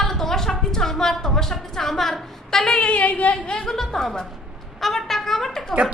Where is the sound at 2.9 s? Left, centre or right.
Left.